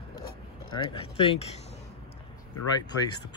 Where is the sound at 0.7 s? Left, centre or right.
Centre.